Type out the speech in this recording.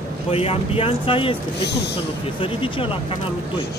Păi ambianța este, păi cum să nu fie? Să ridice la canalul 2.